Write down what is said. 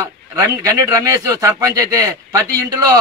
గండేటి రమేష్ సర్పంచ్ అయితే ప్రతి ఇంటిలో.